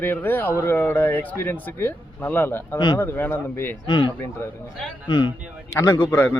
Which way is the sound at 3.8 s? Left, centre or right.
Left.